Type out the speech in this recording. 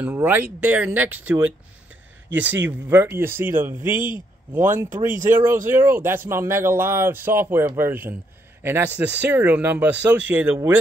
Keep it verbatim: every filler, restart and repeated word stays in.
And right there next to it, you see you see the V one three zero zero. That's my Mega Live software version. And that's the serial number associated with.